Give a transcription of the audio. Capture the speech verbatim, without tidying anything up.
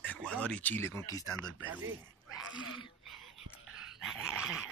Ecuador y Chile conquistando el Perú.